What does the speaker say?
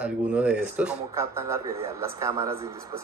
Alguno de estos. Cómo captan la realidad las cámaras de un dispositivo.